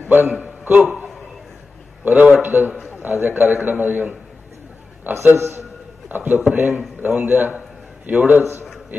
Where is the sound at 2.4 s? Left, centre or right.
Right.